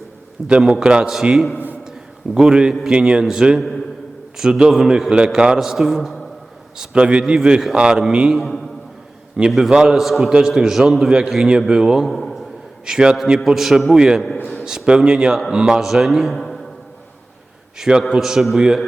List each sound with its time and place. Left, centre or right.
0.4 s a man's voice: centre
6.7 s a man's voice: centre
8.3 s a man's voice: centre
12.0 s a man's voice: centre
12.8 s a man's voice: centre
17.7 s a man's voice: centre